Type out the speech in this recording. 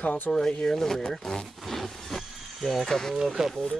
Console right here in the rear. Got a couple of little cup holders.